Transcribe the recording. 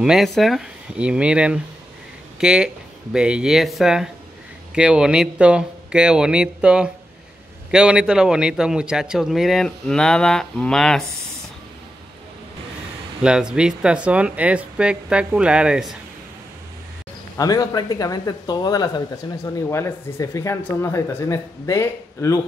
Mesa y miren qué belleza, qué bonito, qué bonito, qué bonito lo bonito, muchachos. Miren nada más. Las vistas son espectaculares. Amigos, prácticamente todas las habitaciones son iguales. Si se fijan, son unas habitaciones de lujo.